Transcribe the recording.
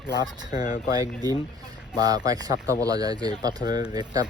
Last কয়েকদিন বা কয়েক সপ্তাহ বলা যায় যে পাথরের রেটটা।